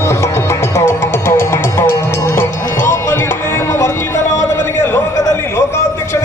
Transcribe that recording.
ಪಾಪ ನಿರ್ಲೇಪ ವರ್ಜಿತನಾದವನಿಗೆ ಲೋಕದಲ್ಲಿ ಲೋಕಾಧ್ಯಕ್ಷ.